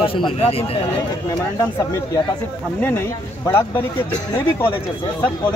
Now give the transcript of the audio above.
15 दिन पहले एक मेमोरेंडम सबमिट किया था। सिर्फ हमने नहीं, बराक वैली के जितने भी कॉलेजेस हैं, सब कॉलेज।